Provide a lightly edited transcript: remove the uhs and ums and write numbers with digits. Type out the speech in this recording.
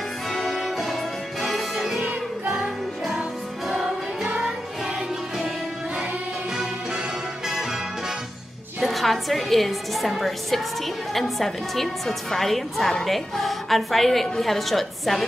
The concert is December 16th and 17th, so it's Friday and Saturday. On Friday night, we have a show at 7.